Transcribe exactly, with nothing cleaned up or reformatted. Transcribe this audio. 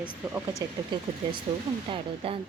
ఒక చెట్టుకి గుద్దేస్తూ ఉంటాడు. దాంతో.